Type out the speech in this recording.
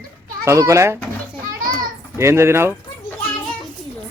చదువుకోలే? ఏం చదివినావు?